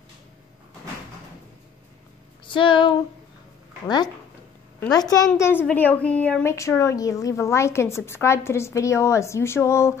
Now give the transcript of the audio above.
So let's end this video here. Make sure you leave a like and subscribe to this video as usual.